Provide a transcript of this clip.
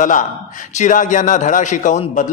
चला, चिराग यांना धडा शिकवून बदला.